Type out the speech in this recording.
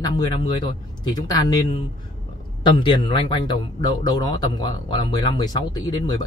50-50 thôi. Thì chúng ta nên tầm tiền loanh quanh tầm đâu đó tầm gọi là 15 16 tỷ đến 17.